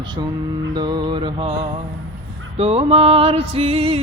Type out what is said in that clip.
সুন্দর হয়। তোমার।